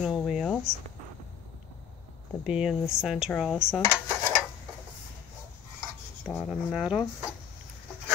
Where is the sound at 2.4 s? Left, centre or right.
Centre.